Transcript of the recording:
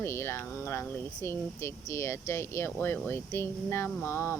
หลีหลัง หลังหลีซิง เจกเจีย ใจเอีย โอย โอย ติ้ง น้ำหมอ